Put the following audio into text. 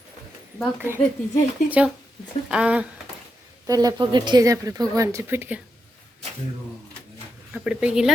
બાપુ ગતિ જાય. જો, આ પેલા પગથિયે જ આપણે ભગવાન છે ફીટકા આપણે પૈકી.